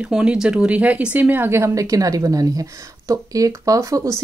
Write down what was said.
होनी जरूरी है, इसी में आगे हमने किनारी बनानी है। तो एक पफ उसी।